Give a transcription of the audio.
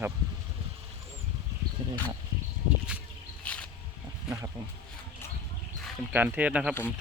ครับ นี่ครับ นะครับผม เป็นการ test นะครับผม